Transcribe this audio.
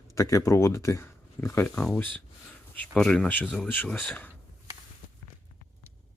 Таке проводити. Нехай, а ось шпарина ще залишилась.